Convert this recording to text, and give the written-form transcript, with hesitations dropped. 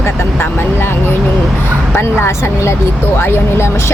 Katamtaman lang. Yun yung panlasa nila dito. Ayaw nila masyado.